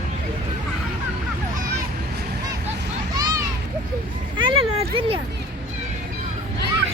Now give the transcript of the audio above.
Aynen Brezilya.